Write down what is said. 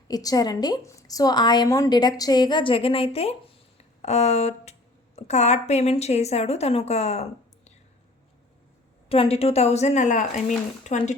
ఇచ్చారండి. సో ఆ amount deduct చేయగా జగన్ అయితే కార్డ్ పేమెంట్ చేశాడు. తను ఒక 22,000 అలా, I mean 20.